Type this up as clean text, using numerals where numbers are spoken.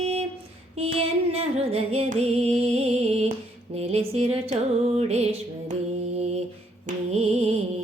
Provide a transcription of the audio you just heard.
ಎನ್ನ ಹೃದಯದೇ ನೆಲೆಸಿರೋ ಚೌಡೇಶ್ವರಿ ನೀ.